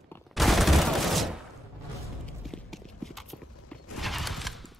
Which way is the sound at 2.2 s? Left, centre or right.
Centre.